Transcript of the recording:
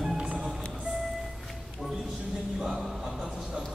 下がっています。北陸周辺には発達した。